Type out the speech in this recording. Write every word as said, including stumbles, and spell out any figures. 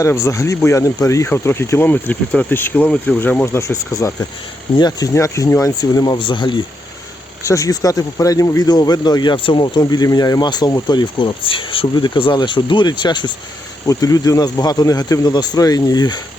Взагалі, бо я ним переїхав трохи кілометрів, півтора тисячі кілометрів, вже можна щось сказати. Ніяких, ніяких нюансів нема взагалі. Ще ж хотів сказати, в попередньому відео видно, як я в цьому автомобілі міняю масло в моторі в коробці. Щоб люди казали, що дурить, ще щось. От люди у нас багато негативно настроєні і